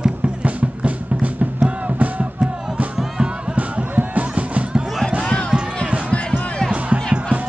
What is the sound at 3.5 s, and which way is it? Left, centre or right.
Music, right.